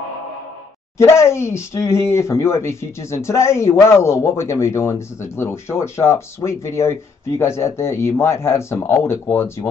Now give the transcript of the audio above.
G'day, Stu here from UAVFutures, and today, well, what we're going to be doing, this is a little short, sharp, sweet video for you guys out there. You might have some older quads you